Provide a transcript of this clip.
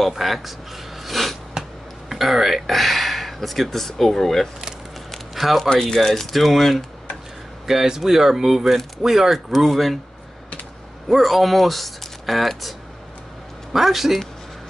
12 packs. Alright, let's get this over with. How are you guys doing? Guys, we are moving. We are grooving. We're almost at... Well, actually,